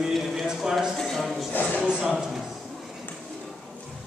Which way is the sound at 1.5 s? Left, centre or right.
Left.